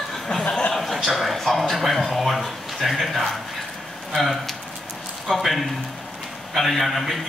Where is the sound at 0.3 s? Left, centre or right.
Left.